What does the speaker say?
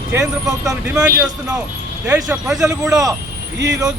కేంద్ర ప్రభుత్వాన్ని డిమాండ్ చేస్తున్నాం. దేశ ప్రజలు కూడా ఈ రోజు.